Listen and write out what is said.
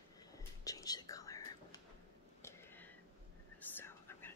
Change the color. So I'm gonna.